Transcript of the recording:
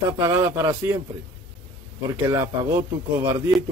Está apagada para siempre, porque la apagó tu cobardía y tu